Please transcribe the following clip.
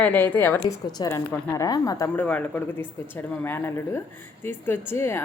అయితే ఎవరు తీసుకొచ్చారు అనుకుంటున్నారా? మా తమ్ముడు వాళ్ళ కొడుకు తీసుకొచ్చాడు, మా మేనల్లుడు తీసుకొచ్చి.